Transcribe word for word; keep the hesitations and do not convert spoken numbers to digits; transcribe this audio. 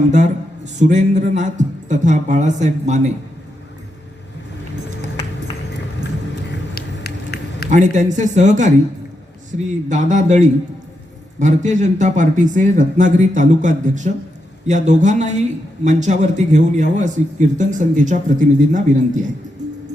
आमदार सुरेंद्रनाथ तथा बाळासाहेब माने आणि त्यांचे सहकारी श्री दादा दळी, भारतीय जनता पार्टीचे रत्नागिरी तालुका अध्यक्ष, या दोघांनाही मंचावरती घेऊन यावं अशी कीर्तन संध्येच्या प्रतिनिधींना विनंती आहे.